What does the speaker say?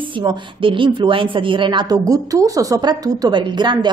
Dell'influenza di Renato Guttuso, soprattutto per il grande